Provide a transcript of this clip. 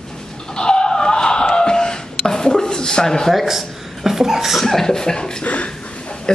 A fourth side effect.